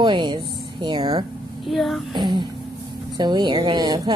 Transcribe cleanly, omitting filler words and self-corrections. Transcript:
Toys here. Yeah. So we are going to